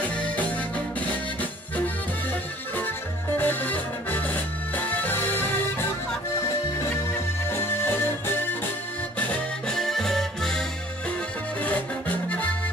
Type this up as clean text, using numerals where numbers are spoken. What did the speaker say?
(no speech)